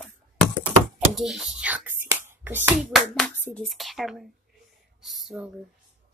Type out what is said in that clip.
And then y'all can see, because she will not see this camera. So.